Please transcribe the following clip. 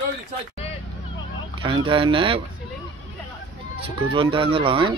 Countdown now. It's a good run down the line.